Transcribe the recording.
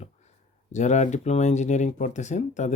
যারা diploma engineering পড়তেছেন তাদের।